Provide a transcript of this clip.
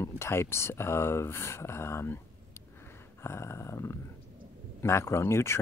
Types of macronutrients.